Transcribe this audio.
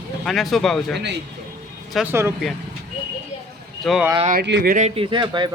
આના શું ભાવ છે? 600 રૂપિયા. જો આ એટલી વેરાયટી છે ભાઈ.